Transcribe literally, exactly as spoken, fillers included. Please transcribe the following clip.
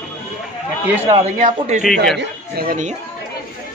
Test करा देंगे आपको, टेस्ट करा ठीक है। के, ऐसा नहीं है।